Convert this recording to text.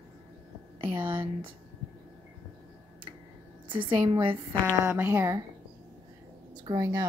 And it's the same with my hair. It's growing out.